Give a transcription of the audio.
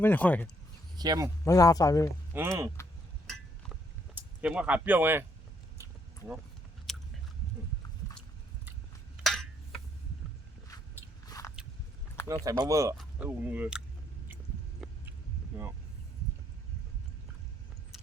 ไม่หน่อย เค็ม มะนาวใส่ไป อืม เค็มก็ขาดเปรี้ยวไง ไม่ต้องใส่บะเวอร์ลูกมือ